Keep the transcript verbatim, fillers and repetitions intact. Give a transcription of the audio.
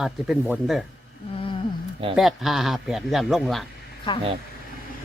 อาจจะเป็นบนเด้อ อืม ครับ แปดห้าห้าแปดยันลงล่าง ค่ะ ครับ